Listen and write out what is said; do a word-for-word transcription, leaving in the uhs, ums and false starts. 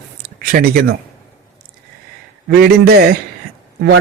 ക്ഷണിക്കുന്നു. വീടിന്റെ.